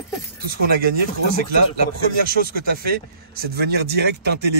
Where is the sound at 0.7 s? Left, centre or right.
Right.